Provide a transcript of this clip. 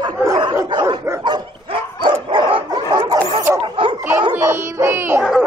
¿Qué muerde?